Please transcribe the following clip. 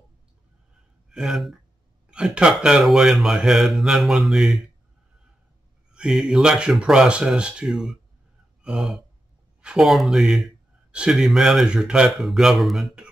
And I tucked that away in my head. And then when the election process to form the city manager type of government